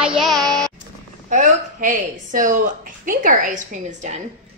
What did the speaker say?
Yeah. Okay, so I think our ice cream is done.